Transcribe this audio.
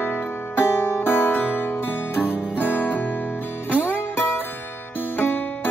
(no speech)